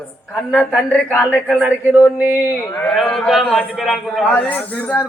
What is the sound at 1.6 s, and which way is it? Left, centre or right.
Speech, right.